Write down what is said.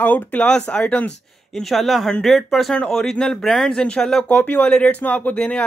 Out class items इंशाल्लाह 100% original brands इंशाल्लाह copy वाले रेट्स में आपको देने।